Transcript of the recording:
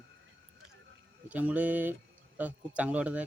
त्याच्यामुळे आता खूप चांगलं वाटत आहे.